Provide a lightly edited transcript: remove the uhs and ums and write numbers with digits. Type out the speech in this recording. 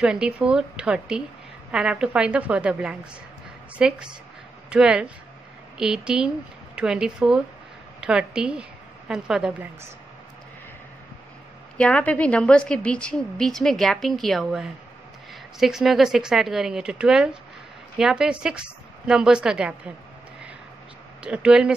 24, 30, and I have to find the further blanks. 6, 12, 18, 24, 30 and further blanks. यहाँ पे भी numbers के बीच में गैपिंग किया हुआ है। 6 में अगर 6 ऐड करेंगे तो 12, यहाँ पे 6 नंबर्स का गैप है। 12 में।